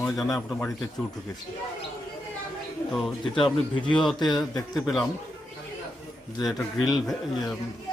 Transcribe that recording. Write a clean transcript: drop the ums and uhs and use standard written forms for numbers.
জানায় আপনার বাড়িতে চোর ঢুকেছে। তো যেটা আপনি ভিডিওতে দেখতে পেলাম যে একটা গ্রিল।